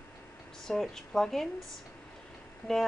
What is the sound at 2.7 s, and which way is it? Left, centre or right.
Speech, centre.